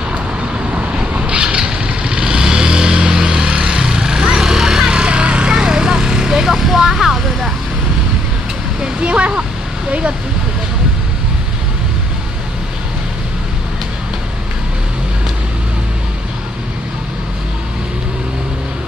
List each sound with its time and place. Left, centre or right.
0.7 s vehicle: right
5.6 s vehicle: centre
8.8 s a sound: right